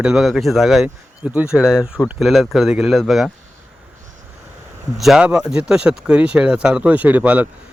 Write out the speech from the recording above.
भेटेल. बघा कशी जागा आहे, इथून शेळ्या शूट केलेल्या आहेत, खरेदी केलेल्या आहेत. बघा, जिथं शेतकरी शेळ्या चारतोय, शेळी पालक.